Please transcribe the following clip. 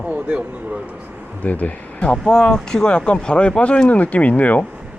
네, 없는 걸로 알고 있어요. 네네. 앞바퀴가 약간 바람에 빠져있는 느낌이 있네요.